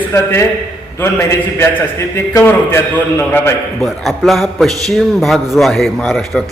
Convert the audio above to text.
सुद्धा ते 2 महिन्याची बॅच असते, ते कव्हर होत्या दोन नवरा बायको. बरं, आपला हा पश्चिम भाग जो आहे महाराष्ट्रातला.